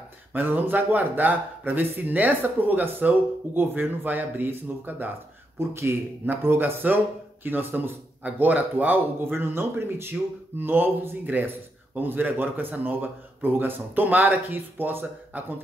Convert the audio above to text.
Mas nós vamos aguardar para ver se nessa prorrogação o governo vai abrir esse novo cadastro. Porque na prorrogação que nós estamos agora atual, o governo não permitiu novos ingressos. Vamos ver agora com essa nova prorrogação. Tomara que isso possa acontecer.